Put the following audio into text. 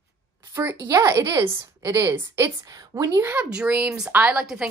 Yeah, it is. It is. It's when you have dreams, I like to think